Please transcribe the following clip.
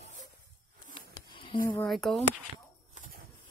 Anywhere I go.